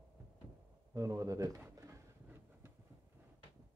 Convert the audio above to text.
I don't know what that is.